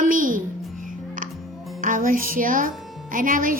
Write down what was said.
कमी, आवश्यक, अनावश्यक.